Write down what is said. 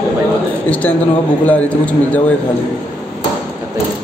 भाई वो तो है। इस टाइम तो ना भूख लग रही थी, कुछ मिल जाओ ये खा लेंगे।